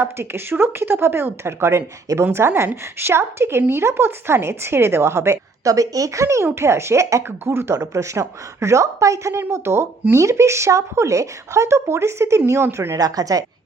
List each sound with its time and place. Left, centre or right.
0.0 s speech: right
6.4 s speech: right
7.3 s speech: right
13.0 s a woman's voice: right